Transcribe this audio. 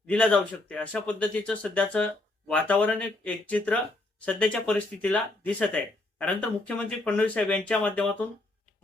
दिला जाऊ शकते. अशा पद्धतीचं सध्याचं वातावरण, एक चित्र सध्याच्या परिस्थितीला दिसत आहे. त्यानंतर मुख्यमंत्री फडणवीस साहेब यांच्या माध्यमातून.